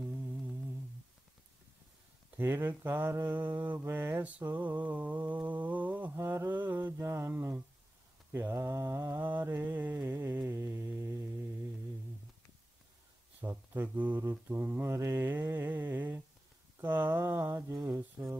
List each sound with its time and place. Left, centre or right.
2.3 s mantra: right
6.1 s speech: right
8.3 s mantra: right
10.0 s a sound: right
13.4 s a sound: right
13.8 s mantra: right
15.0 s speech: right
15.2 s mantra: right
16.8 s speech: right